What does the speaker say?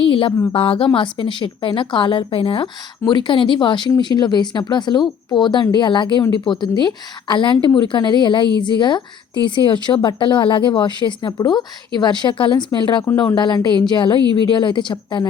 ఇలా బాగా మాసిపోయిన షర్ట్ పైన కాలర్ పైన మురికి అనేది వాషింగ్ మిషన్లో వేసినప్పుడు అసలు పోదండి, అలాగే ఉండిపోతుంది. అలాంటి మురికి అనేది ఎలా ఈజీగా తీసేయొచ్చో, బట్టలు అలాగే వాష్ చేసినప్పుడు ఈ వర్షాకాలం స్మెల్ రాకుండా ఉండాలంటే ఏం చేయాలో ఈ వీడియోలో అయితే చెప్తాను.